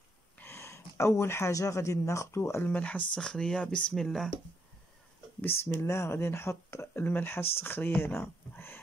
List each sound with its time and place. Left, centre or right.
0.5 s speech: left
2.8 s speech: left
3.9 s speech: centre
5.4 s speech: left
7.0 s speech: left